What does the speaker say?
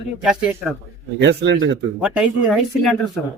ಜಾಸ್ತಿ ಐತ್ರಿ ಅದು. ಎಷ್ಟು ಸಿಲಿಂಡರ್ ಹತ್ತದ? ಒಟ್ಟು ಐದು ಐದು ಸಿಲಿಂಡರ್ ಸರ್.